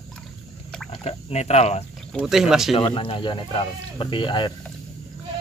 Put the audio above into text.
Agak netral, Mas. Putih, Mas, ini. Warnanya ya netral seperti air.